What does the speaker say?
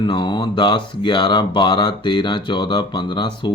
9, 10, 11, 12, 13, 14, 15, 16।